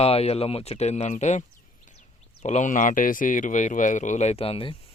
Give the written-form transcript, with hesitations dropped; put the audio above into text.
ఇలా ముచ్చట ఏంటంటే పొలం నాటేసి 20-25 రోజులు అవుతుంది.